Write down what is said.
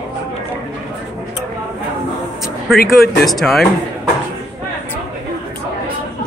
Pretty good this time.